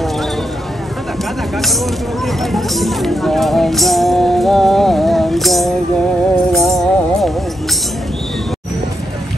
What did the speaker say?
Ram Jai Ram Jai Jai Ram.